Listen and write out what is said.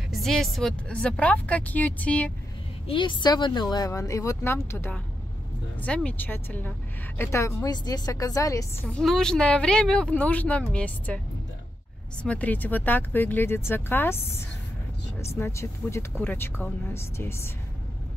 Здесь вот заправка QT и 7-Eleven. И вот нам туда. Да. Замечательно. Это мы здесь оказались в нужное время, в нужном месте. Да. Смотрите, вот так выглядит заказ. Значит, будет курочка у нас здесь.